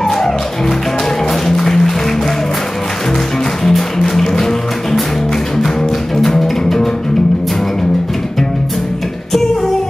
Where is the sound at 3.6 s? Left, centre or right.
Centre.